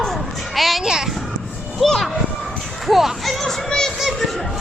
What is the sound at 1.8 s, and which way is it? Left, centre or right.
A child's voice, centre.